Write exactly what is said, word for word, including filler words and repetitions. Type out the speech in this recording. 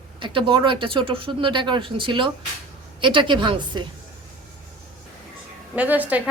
একটা বড় একটা ছোট সুন্দর ডেকোরেশন ছিল, এটাকে ভাঙছে। মেজাজটাই।